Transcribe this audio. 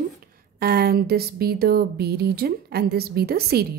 and this be the B region, and this be the C region.